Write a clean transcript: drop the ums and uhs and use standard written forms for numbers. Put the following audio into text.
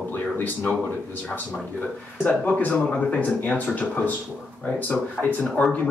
Or at least know what it is or have some idea of it. That book is, among other things, an answer to Postwar, right? So it's an argument.